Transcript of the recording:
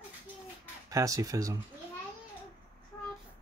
Pacifism.